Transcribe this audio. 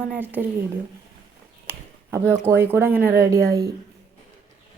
നേരത്തെ ഒരു വീഡിയോ. അപ്പോൾ കോഴിക്കോട് അങ്ങനെ റെഡിയായി.